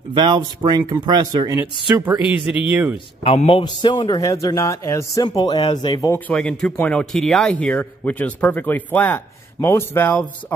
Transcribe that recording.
Valve spring compressor, and it's super easy to use. Now, most cylinder heads are not as simple as a Volkswagen 2.0 TDI here, which is perfectly flat. Most valves